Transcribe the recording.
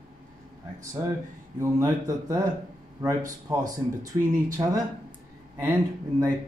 Like so. You'll note that the ropes pass in between each other, and when they